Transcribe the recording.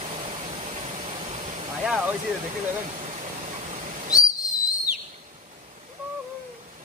Allá, hoy sí, desde aquí se ven.